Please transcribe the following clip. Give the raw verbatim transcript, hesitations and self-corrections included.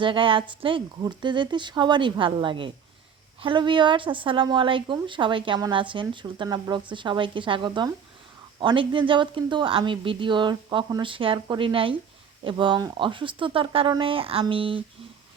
জায়গায় আসলে ঘুরতে যেতে সবারই ভাল লাগে। হ্যালো ভিউয়ার্স, আসসালামু আলাইকুম। সবাই কেমন আছেন? সুলতানা ব্লগসে সবাইকে স্বাগতম। অনেক দিন যাবৎ কিন্তু আমি ভিডিও কখনো শেয়ার করি নাই এবং অসুস্থতার কারণে আমি।